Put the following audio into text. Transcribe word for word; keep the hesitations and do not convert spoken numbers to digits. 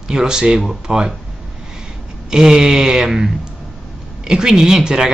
Io lo seguo poi. E, e quindi niente, ragazzi.